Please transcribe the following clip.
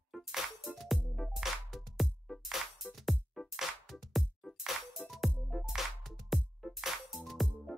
(no speech)